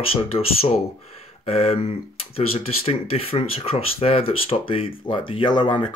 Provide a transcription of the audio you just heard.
Rosa do Sul, there's a distinct difference across there that stopped the yellow.